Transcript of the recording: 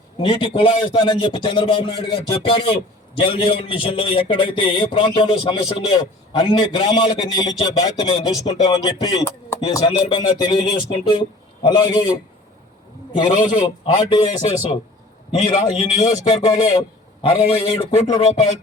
నీటి కుళాయిస్తానని చెప్పి చంద్రబాబు నాయుడు గారు చెప్పారు. జల జీవన్ మిషన్ లో ఎక్కడైతే ఏ ప్రాంతంలో సమస్య ఉందో అన్ని గ్రామాలకు నీళ్ళు ఇచ్చే బాధ్యత మేము తీసుకుంటామని చెప్పి ఈ సందర్భంగా తెలియజేసుకుంటూ, అలాగే ఈరోజు ఆర్డిఎస్ఎస్ ఈ నియోజకవర్గంలో 67 కోట్ల రూపాయలు.